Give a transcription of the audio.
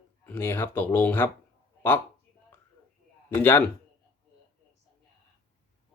นี่ครับตกลงครับป๊อก ยืนยัน